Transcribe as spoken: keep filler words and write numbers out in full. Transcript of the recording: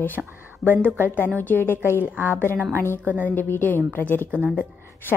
ബന്ധുക്കൾ തനൂജയുടെ കയ്യിൽ ആഭരണം അണിയിക്കുന്നതിന്റെ വീഡിയോയും പ്രചരിക്കുന്നുണ്ട്.